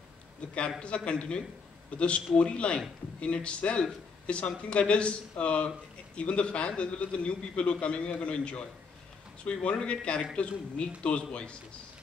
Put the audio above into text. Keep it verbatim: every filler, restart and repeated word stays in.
The characters are continuing, but the storyline in itself is something that is, uh, even the fans as well as the new people who are coming in are gonna enjoy. So we wanted to get characters who meet those voices.